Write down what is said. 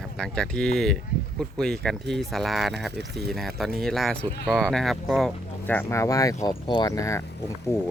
ครับหลังจากที่พูดคุยกันที่ศาลานะครับ FC นะฮะตอนนี้ล่าสุดก็นะครับก็จะมาไหว้ขอพรนะฮะองค์ปู่